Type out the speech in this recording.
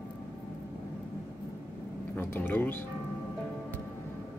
You want some of those?